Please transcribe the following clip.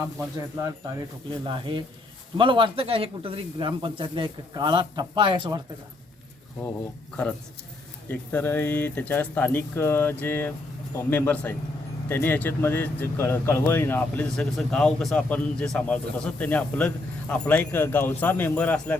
ग्रामपंचायतला टाळे ठोकलेला आहे. तुम्हाला वाटतं का हे कुठंतरी ग्रामपंचायतला एक काळा टप्पा आहे असं वाटतं का? हो, खरंच. एकतर त्याच्या स्थानिक जे मेंबर्स आहेत त्यांनी ह्याच्यातमध्ये जे कळवळीनं आपले जसं कसं गाव कसं आपण जे सांभाळतो तसंच त्यांनी आपला एक गावचा मेंबर असल्या.